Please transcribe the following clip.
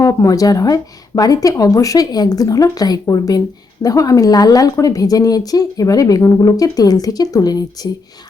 মজার হয়। বাড়িতে অবশ্যই একদিন হলো ট্রাই করবেন। দেখো আমি লাল লাল করে ভেজে নিয়েছি। এবারে বেগুনগুলোকে তেল থেকে তুলে নিচ্ছি।